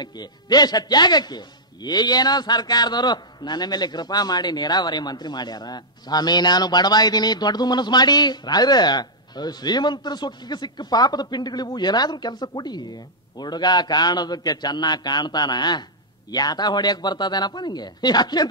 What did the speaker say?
ದೇಶ ತ್ಯಾಗಕ್ಕೆ. ಈಗೇನೋ ಸರ್ಕಾರದವರು ನನ್ನ ಮೇಲೆ ಕೃಪಾ ಮಾಡಿ ನೀರಾವರಿ ಮಂತ್ರಿ ಮಾಡ್ಯಾರ. ಸ್ವಾಮಿ, ನಾನು ಬಡವ ಇದ್ದೀನಿ, ದೊಡ್ಡದು ಮನಸ್ಸು ಮಾಡಿ. ರಾಯರೇ, ಶ್ರೀಮಂತರ ಸೊಕ್ಕಿಗೆ ಸಿಕ್ಕ ಪಾಪದ ಪಿಂಡಿಗಳಿವು, ಏನಾದ್ರೂ ಕೆಲಸ ಕೊಡಿ. ಹುಡುಗ ಕಾಣೋದಕ್ಕೆ ಚೆನ್ನಾಗ್ ಕಾಣ್ತಾನ, ಯಾತ ಹೊಡಿಯಕ್ ಬರ್ತದೇನಪ್ಪ ನಿಂಗೆ? ಯಾಕೆ?